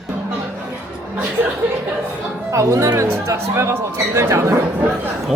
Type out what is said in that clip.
아, 오늘은 진짜 집에 가서 잠들지 않으려고.